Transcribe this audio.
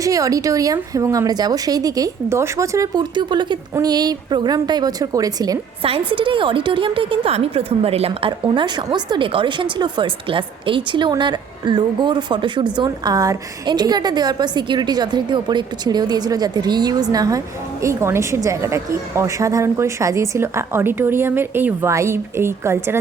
সেই অডিটোরিয়াম এবং আমরা যাব সেই দিকেই। 10 বছরের পূর্তি উপলক্ষে উনি এই প্রোগ্রামটা এবছর করেছিলেন। সায়েন্স সিটির এই অডিটোরিয়ামটাই কিন্তু আমি প্রথমবার এলাম, আর ওনার সমস্ত ডেকোরেশন ছিল ফার্স্ট ক্লাস। এই ছিল ওনার লোগোর ফটোশ্যুট জোন। আর এন্ট্রি কার্ডটা দেওয়ার পর সিকিউরিটি যথারীতি ওপরে একটু ছিঁড়েও দিয়েছিল যাতে রিইউজ না হয়। এই গণেশের জায়গাটা কি অসাধারণ করে সাজিয়েছিল। আর অডিটোরিয়ামের এই ভাইব, এই কালচারাল।